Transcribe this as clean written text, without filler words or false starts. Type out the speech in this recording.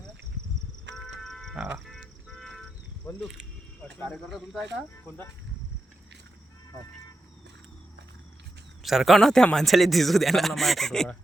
हा. बंधू, कार्यकर्ता तुमचा आहे का? कोणता? सरका ना, त्या माणसाला दिसू द्या ना.